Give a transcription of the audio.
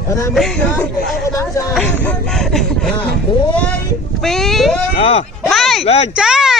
ណាមួយអត់បានចា1 2 3ចា។